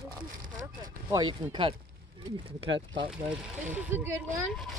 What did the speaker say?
This is perfect. Oh, you can cut. You can cut about right. This is a good one.